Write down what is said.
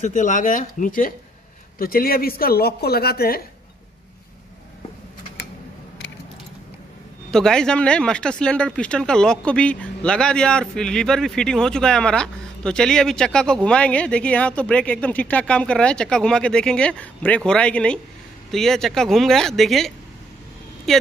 से तेल आ गया नीचे। तो चलिए अभी इसका लॉक को लगाते हैं। तो गाइज हमने master cylinder piston का लॉक को भी लगा दिया और लीवर भी फिटिंग हो चुका है हमारा। तो चलिए अभी चक्का को घुमाएंगे। देखिए यहाँ तो ब्रेक एकदम ठीक ठाक काम कर रहा है। चक्का घुमा के देखेंगे ब्रेक हो रहा है कि नहीं। तो ये चक्का घूम गया, देखिए। ये।